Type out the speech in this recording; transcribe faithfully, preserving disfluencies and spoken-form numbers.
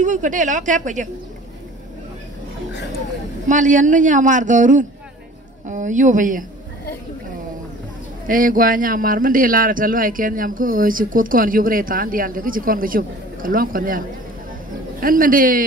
Ko de lo kep ko je. Mal yen no nyamar dorun. Oh yo ba ye. E gwa nyamar man de lara ta lwai ken nyam ko ci kot kon yubre tan dial de ki ci kon ko chup ka lon kon yal. En man de.